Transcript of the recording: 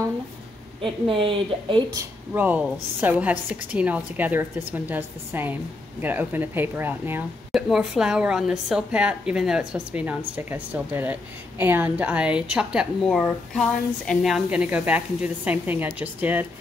It made 8 rolls, so we'll have 16 altogether if this one does the same. I'm going to open the paper out now. Put more flour on the Silpat, even though it's supposed to be nonstick, I still did it. And I chopped up more pecans, and now I'm going to go back and do the same thing I just did.